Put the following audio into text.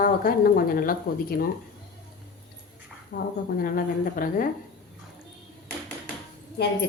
பாவக்காய் இன்னும் கொஞ்சம் நல்லா கொதிக்கணும். பாவக்காய் கொஞ்சம் நல்லா வெந்த பிறகு இறக்கி.